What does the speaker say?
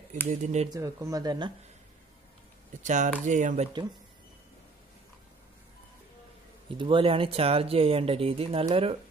ഇത് ഇതിന്റെ അടുത്ത് വെക്കുമ്പോൾ തന്നെ ചാർജ് ചെയ്യാൻ പറ്റും. ഇതുപോലെയാണ് ചാർജ് ചെയ്യേണ്ട രീതി. നല്ലൊരു